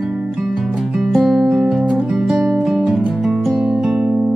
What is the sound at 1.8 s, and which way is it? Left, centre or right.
Music, centre.